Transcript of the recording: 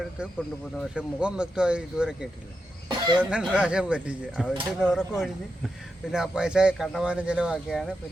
അടുത്ത് കൊണ്ടുപോകുന്നത്. പക്ഷേ മുഖം വ്യക്തമായി ഇതുവരെ കേട്ടില്ല. 12 പ്രാവശ്യം പറ്റിച്ച് അവർ പിന്നെ ഉറക്കം ഒഴിഞ്ഞ് പിന്നെ ആ പൈസ കണ്ടമാനം ചിലവാക്കിയാണ്.